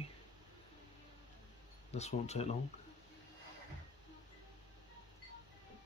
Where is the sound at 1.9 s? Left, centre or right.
Centre.